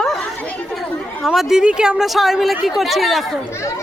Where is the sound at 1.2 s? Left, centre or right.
Centre.